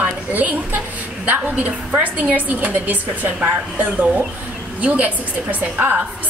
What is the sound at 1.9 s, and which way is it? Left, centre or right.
A woman's voice, right.